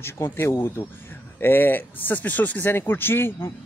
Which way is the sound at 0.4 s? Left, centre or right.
Left.